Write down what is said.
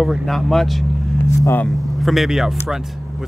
Over, not much. From maybe out front with